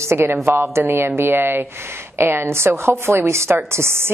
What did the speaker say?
To get involved in the NBA. And so hopefully we start to see.